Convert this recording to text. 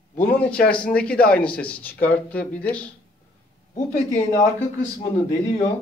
Bunun içerisindeki de aynı sesi çıkartabilir. Bu peteğin arka kısmını deliyor.